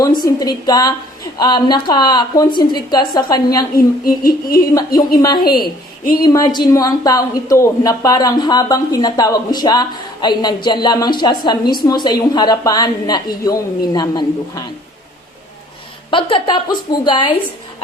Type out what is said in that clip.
Concentrate ka, naka-concentrate ka sa kanyang yung imahe. I-imagine mo ang taong ito na parang habang tinatawag mo siya, ay nandyan lamang siya sa mismo sa iyong harapan na iyong minamanduhan. Pagkatapos po guys,